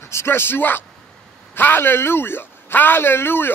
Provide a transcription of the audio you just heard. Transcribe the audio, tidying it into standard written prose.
Stress you out. Hallelujah. Hallelujah.